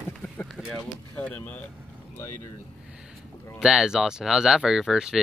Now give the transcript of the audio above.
Yeah, we'll cut him up later. That is awesome. How's that for your first fish?